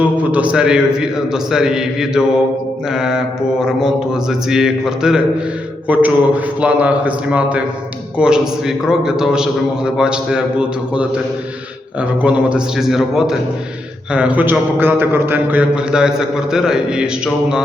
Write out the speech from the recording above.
До серії відео по ремонту за цієї квартири. Хочу в планах знімати кожен свій крок для того, щоб ви могли бачити, як будуть виходити, виконуватись різні роботи. Хочу вам показати коротенько, як виглядає ця квартира і що у нас.